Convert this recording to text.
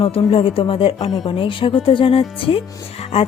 নতুন ব্লগে তোমাদের অনেক অনেক স্বাগত জানাচ্ছি।